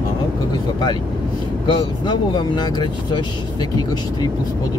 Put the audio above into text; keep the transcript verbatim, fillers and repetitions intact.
O, kogoś złapali. Ko- znowu wam nagrać coś z jakiegoś tripu z podróży.